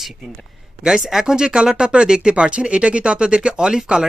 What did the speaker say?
Guys, এখন যে কালারটা আপনারা দেখতে পাচ্ছেন এটা কিন্তু আপনাদেরকে অলিভ কালার।